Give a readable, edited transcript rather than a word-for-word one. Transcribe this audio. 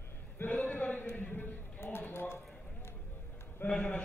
Présenté par les du Petit Anjoie. Benjamin.